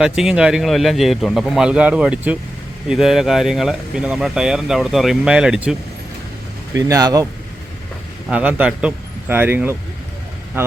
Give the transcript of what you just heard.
ടച്ചിങ്ങും കാര്യങ്ങളും എല്ലാം ചെയ്തിട്ടുണ്ട്. അപ്പോൾ മൾഗാർഡും അടിച്ചു, ഇതേ കാര്യങ്ങൾ. പിന്നെ നമ്മുടെ ടയറിന്റെ അവിടുത്തെ റിമ്മേലടിച്ചു. പിന്നെ അകം തട്ടും കാര്യങ്ങളും.